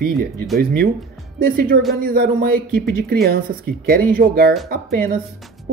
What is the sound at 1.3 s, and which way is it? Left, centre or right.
Speech, right.